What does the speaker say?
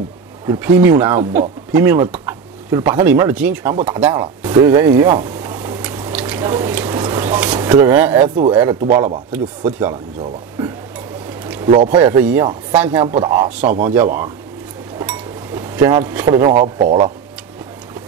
就是拼命的按摩，拼命的打，就是把它里面的筋全部打淡了，跟人一样。这个人挨揍挨的多了吧，他就服帖了，你知道吧？老婆也是一样，3天不打上房揭瓦。这下吃的正好饱了。